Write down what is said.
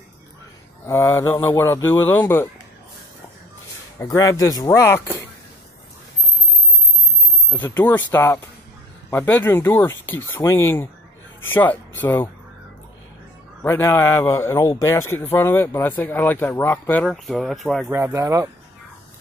I don't know what I'll do with them, but I grabbed this rock as a doorstop. My bedroom door keeps swinging shut, so right now I have an old basket in front of it, but I think I like that rock better, so that's why I grabbed that up.